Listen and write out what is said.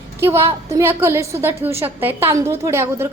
किंवा तुम्ही हा कलशसुद्धा ठेवू शकताय. तांदूळ थोडे अगोदर.